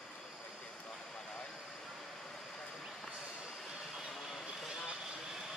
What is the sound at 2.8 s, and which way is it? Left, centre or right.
Vehicle, centre.